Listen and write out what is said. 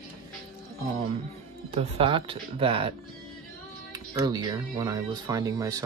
The fact that earlier when I was finding myself